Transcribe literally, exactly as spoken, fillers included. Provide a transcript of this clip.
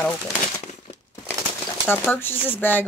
Open. So I purchased this bag.